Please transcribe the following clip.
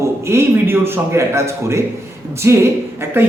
এই ভিডিওর সঙ্গে অ্যাটাচ করে যে একটা।